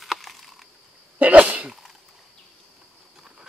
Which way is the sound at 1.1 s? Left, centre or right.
Right.